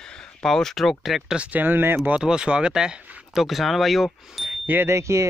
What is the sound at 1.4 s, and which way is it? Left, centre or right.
Speech, right.